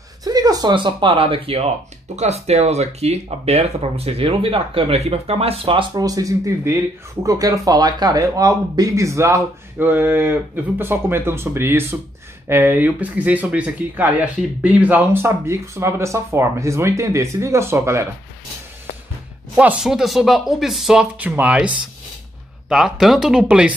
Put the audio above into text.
Se liga só nessa parada aqui, ó. Tô com as telas aqui abertas para vocês verem. Eu vou virar a câmera aqui para ficar mais fácil para vocês entenderem o que eu quero falar. Cara, é algo bem bizarro. Eu vi o pessoal comentando sobre isso. Eu pesquisei sobre isso aqui, cara, e achei bem bizarro. Eu não sabia que funcionava dessa forma. Vocês vão entender. Se liga só, galera. O assunto é sobre a Ubisoft Mais, tá? Tanto no